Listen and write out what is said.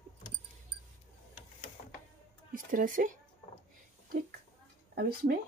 इस तरह से, ठीक। अब इसमें।